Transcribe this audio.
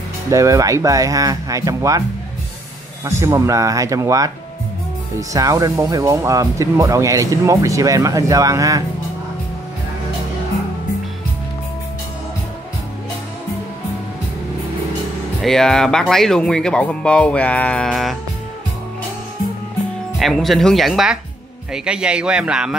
DB7B ha, 200W, maximum là 200W, từ 6 đến 4,4 ohm, 91 độ nhạy là 91 decibel, made in Japan ha. Thì bác lấy luôn nguyên cái bộ combo và em cũng xin hướng dẫn bác. Thì cái dây của em làm.